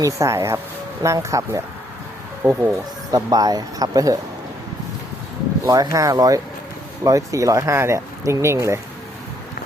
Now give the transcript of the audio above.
มีสายครับ นั่งขับเนี่ย โอ้โห สบายขับไปเถอะ105 100 104 105เนี่ย นิ่ง ๆ เลย